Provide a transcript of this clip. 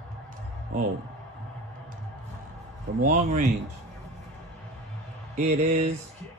Oh. From long range. It is.